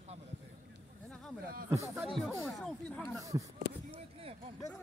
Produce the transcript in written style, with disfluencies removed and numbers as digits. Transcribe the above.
أنا حمراء. هو شنو فين حمراء؟